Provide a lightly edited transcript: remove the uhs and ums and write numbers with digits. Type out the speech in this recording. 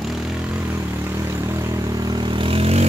(no speech)